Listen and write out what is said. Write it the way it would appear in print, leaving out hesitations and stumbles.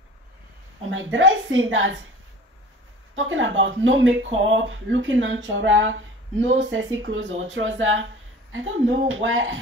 On my dressing, that talking about no makeup, looking natural, no sexy clothes or trouser. I don't know why.